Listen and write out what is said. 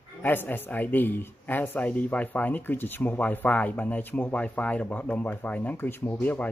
SSID Wi-Fi នេះគឺជាឈ្មោះ Wi-Fi បានន័យឈ្មោះ Wi-Fi របស់ដុំ Wi-Fi ហ្នឹងគឺឈ្មោះវា។